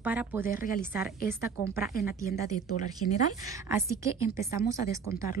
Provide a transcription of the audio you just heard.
Para poder realizar esta compra en la tienda de Dollar General. Así que empezamos a descontar.